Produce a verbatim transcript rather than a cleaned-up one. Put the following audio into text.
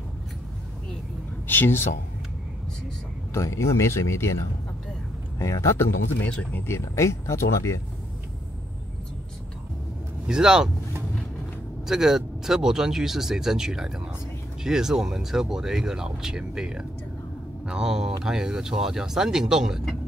野营。新手。新手。对，因为没水没电啊。哦，对啊。哎呀，它等同是没水没电的。哎，他走哪边？你知道这个车博专区是谁争取来的吗？谁？其实也是我们车博的一个老前辈啊。真的哦。然后他有一个绰号叫山顶洞人。